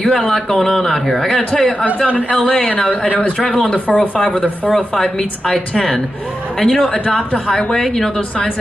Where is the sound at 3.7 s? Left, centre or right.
Left.